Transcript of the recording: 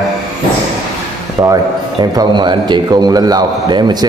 Rồi em Phong mời anh chị cùng lên lầu để mình xem.